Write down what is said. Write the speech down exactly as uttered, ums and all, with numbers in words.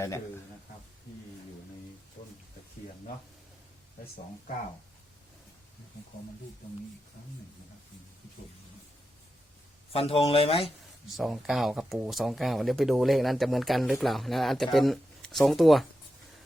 เนี่ย เจอนะครับที่อยู่ในต้นตะเคียนเนาะ ได้สองเก้า ผมขอมาดูตรงนี้อีกครั้งหนึ่งนะครับคุณผู้ชมนะครับ ฟันธงเลยไหม สองเก้าครับปู่สองเก้าเดี๋ยวไปดูเลขนั้นจะเหมือนกันหรือเปล่านะอาจจะเป็นสองตัว